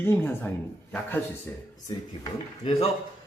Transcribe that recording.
밀림 현상이 약할 수 있어요. 3픽은. 그래서